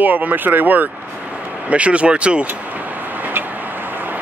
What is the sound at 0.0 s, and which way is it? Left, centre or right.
Speech, right.